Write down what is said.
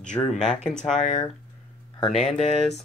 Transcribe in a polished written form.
Drew McIntyre, Hernandez.